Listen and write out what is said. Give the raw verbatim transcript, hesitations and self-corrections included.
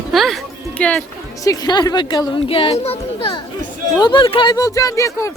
Hah, gel. Şeker bakalım gel. Olmadım da. Olmadı, kaybolacaksın diye korktum.